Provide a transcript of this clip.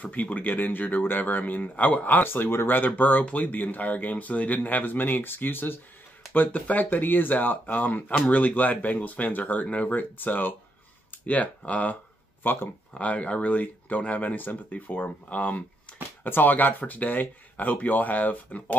For people to get injured or whatever. I mean, I honestly would have rather Burrow played the entire game so they didn't have as many excuses. But the fact that he is out, I'm really glad Bengals fans are hurting over it. So, yeah, fuck him. I really don't have any sympathy for him. That's all I got for today. I hope you all have an